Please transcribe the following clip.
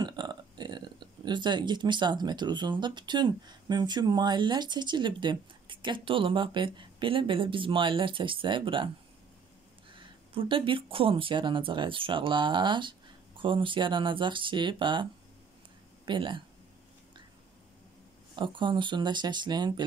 Özdə 70 sm uzunluğunda bütün mümkün maillər çəkilibdir. Diqqətli olun, bax belə-belə biz maillər çəksək bura. Burada bir konus yaranacaq əziz uşaqlar. Konus yaranacaq ki, bax, belə. O konusun da şəklini belə.